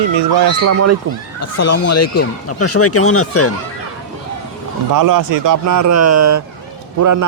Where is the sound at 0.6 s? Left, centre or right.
Right.